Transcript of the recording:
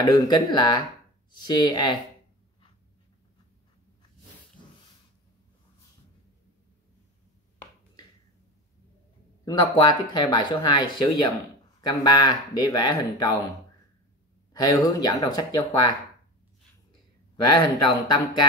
Đường kính là CE. Chúng ta qua tiếp theo bài số 2, sử dụng compa để vẽ hình tròn theo hướng dẫn trong sách giáo khoa. Vẽ hình tròn tâm K.